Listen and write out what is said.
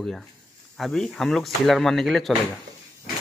हो गया। अभी हम लोग सीलर मारने के लिए चलेगा।